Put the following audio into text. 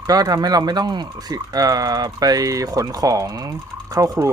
ก็ทำให้เราไม่ต้องไปขนของเข้าครัว